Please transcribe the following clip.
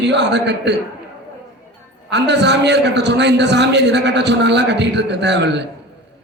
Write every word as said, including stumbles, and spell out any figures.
அதை கட்டு. அந்த சாமியார் கட்ட சொன்னா, இந்த சாமியார் இதை கட்ட சொன்னாலாம் கட்டிக்கிட்டு இருக்க தேவையில்லை.